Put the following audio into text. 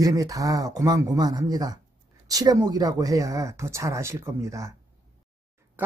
이름이 다 고만고만합니다. 칠해목이라고 해야 더 잘 아실 겁니다.